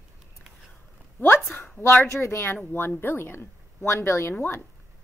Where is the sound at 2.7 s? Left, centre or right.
Left.